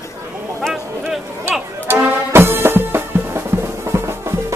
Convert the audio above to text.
3、4、5。